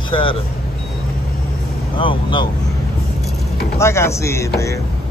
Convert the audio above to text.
Try to, I don't know. Like I said, man.